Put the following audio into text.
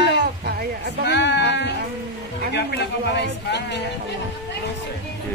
Kaya abangan yung aking Igapil ako balay, smile.